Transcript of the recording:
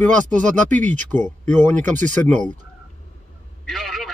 Vás pozvat na pivíčko, jo, někam si sednout. Jo, dobře.